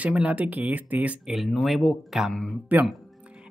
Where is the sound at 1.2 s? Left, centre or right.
Centre.